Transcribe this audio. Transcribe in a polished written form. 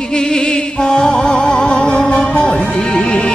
一人。